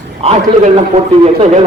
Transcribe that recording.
ಹಾಸ್ಟೆಲ್ಗಳನ್ನ ಕೊಡ್ತೀವಿ ಅಂತ ಹೇಳಿ.